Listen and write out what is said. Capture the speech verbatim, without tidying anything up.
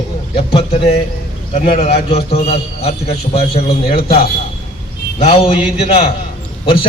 ಎಪ್ಪತ್ತನೇ ಕನ್ನಡ ರಾಜ್ಯೋತ್ಸವದ ಆರ್ಥಿಕ ಶುಭಾಶಯಗಳನ್ನು ಹೇಳ್ತಾ, ನಾವು ಈ ದಿನ ವರ್ಷ.